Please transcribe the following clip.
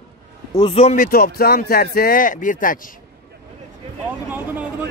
Uzun bir top tam terse bir taç. Aldım.